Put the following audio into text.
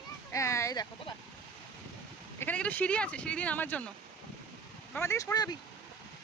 হ্যাঁ, এই দেখো বাবা, এখানে কিন্তু সিঁড়ি আছে, সিঁড়ি দিয়ে নামার জন্য। বাবা দেখিস পড়ে যাবি।